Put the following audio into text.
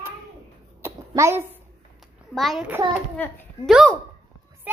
My cousin Duke.